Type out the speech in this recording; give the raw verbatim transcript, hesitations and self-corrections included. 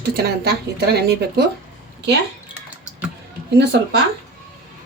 ಎಷ್ಟು ಚೆನ್ನಾಗಂತ ಈ ಥರ ನೆನಿಬೇಕು. ಓಕೆ, ಇನ್ನೂ ಸ್ವಲ್ಪ.